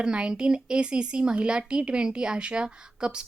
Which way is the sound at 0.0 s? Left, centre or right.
Centre.